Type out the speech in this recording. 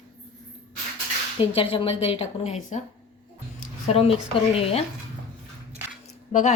3-4 चम्मच दही टाकून घ्यायचं. सर्व मिक्स करून घेऊया. बघा.